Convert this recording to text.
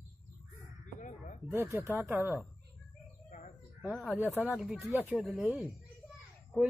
देख के का कर। अरे इतना के बिटिया चोद ले। कोई।